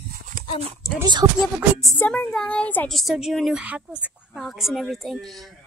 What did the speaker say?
I just hope you have a great summer, guys. I just showed you a new hack with Crocs and everything.